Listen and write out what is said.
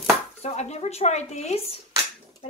So I've never tried these, but